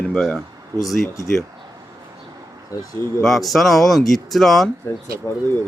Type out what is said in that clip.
Bayağı. Uzayıp gidiyor. Sen şeyi gördün. Baksana oğlum, gitti lan. Sen çakarda gördün.